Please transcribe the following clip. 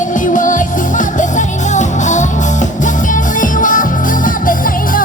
งลีวายซื้อมาแต่ใจน้องอายกางเกงลีวายซื้อมาแต่ใจน้